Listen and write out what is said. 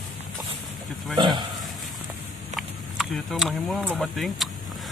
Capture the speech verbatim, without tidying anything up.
Kitu we nya. Kitu mah moal loba teuing.